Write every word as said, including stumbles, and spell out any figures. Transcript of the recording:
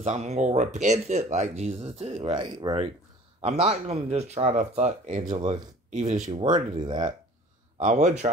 I'm gonna repent it like Jesus too, right? Right. I'm not gonna just try to fuck Angela, even if she were to do that. I would try.